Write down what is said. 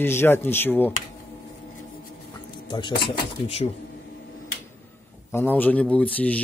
Съезжать ничего. Так, сейчас я отключу. Она уже не будет съезжать.